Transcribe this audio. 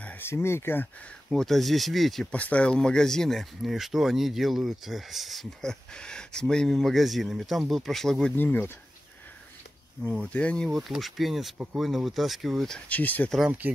Семейка. Вот, а здесь, видите, поставил магазины. И что они делают с моими магазинами. Там был прошлогодний мед. Вот, и они вот лушпенят, спокойно вытаскивают, чистят рамки.